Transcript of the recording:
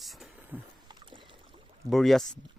Burias.